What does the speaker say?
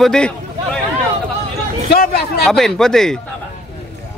Putih. Apin, putih.